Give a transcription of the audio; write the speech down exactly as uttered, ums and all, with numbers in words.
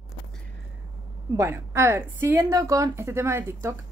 Bueno, a ver, siguiendo con este tema de TikTok.